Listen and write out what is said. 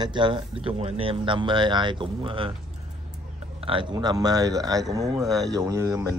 Hết trơn á. Nói chung là anh em đam mê, ai cũng đam mê rồi ai cũng muốn, ví dụ như mình.